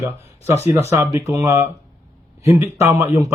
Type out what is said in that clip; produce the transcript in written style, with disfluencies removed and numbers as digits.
Sa sinasabi ko nga hindi tama yung